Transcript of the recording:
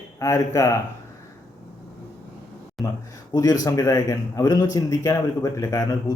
ആർക്കാ പുതിയൊരു സംവിധായകൻ, അവരൊന്നും ചിന്തിക്കാൻ അവർക്ക് പറ്റില്ല. കാരണം.